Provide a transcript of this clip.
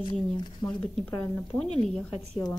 Может быть, неправильно поняли, я хотела.